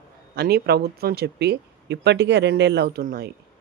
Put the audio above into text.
అని ప్రభుత్వం చెప్పి ఇప్పటికే రెండేళ్లవుతున్నాయి.